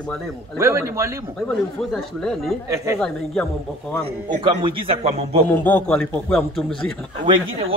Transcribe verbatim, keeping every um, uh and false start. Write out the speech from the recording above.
Mwalimu. Wewe ni mwalimu? Kwa hivyo nimfunza shuleni, sasa imeingia Mwomboko wangu. Ukamwingiza kwa Momboko. Kwa Momboko alipokuwa mtu mzima. Wengine.